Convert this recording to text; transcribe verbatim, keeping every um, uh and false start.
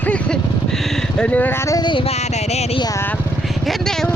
ดูนะนี่มาหน่อยแน่นี่ครับเห็นแต่